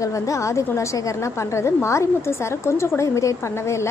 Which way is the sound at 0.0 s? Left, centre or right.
Left.